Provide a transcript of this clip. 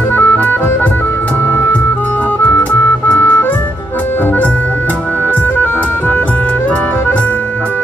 (no speech)